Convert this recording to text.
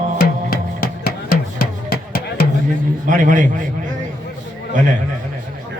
માણી માણી ભલે.